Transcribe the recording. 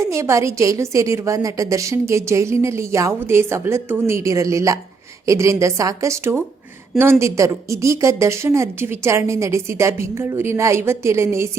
ಎರಡನೇ ಬಾರಿ ಜೈಲು ಸೇರಿರುವ ನಟ ದರ್ಶನ್ಗೆ ಜೈಲಿನಲ್ಲಿ ಯಾವುದೇ ಸವಲತ್ತು ನೀಡಿರಲಿಲ್ಲ. ಇದರಿಂದ ಸಾಕಷ್ಟು ನೊಂದಿದ್ದರು. ಇದೀಗ ದರ್ಶನ್ ಅರ್ಜಿ ವಿಚಾರಣೆ ನಡೆಸಿದ ಬೆಂಗಳೂರಿನ 57ನೇ.